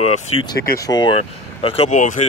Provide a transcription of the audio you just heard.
A few tickets for a couple of his